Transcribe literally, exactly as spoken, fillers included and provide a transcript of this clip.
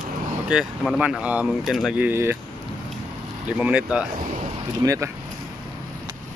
Oke teman-teman, uh, mungkin lagi lima menit, uh, tujuh menit lah.